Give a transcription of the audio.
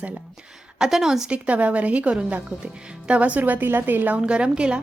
झाला. आता नॉनस्टिक तव्यावरही करून दाखवते. तवा सुरुवातीला तेल लावून गरम केला.